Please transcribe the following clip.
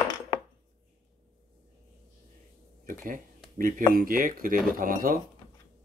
이렇게 밀폐 용기에 그대로 담아서.